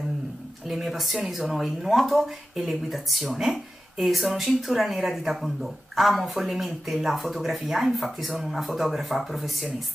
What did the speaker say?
Le mie passioni sono il nuoto e l'equitazione e sono cintura nera di Taekwondo. Amo follemente la fotografia, infatti sono una fotografa professionista.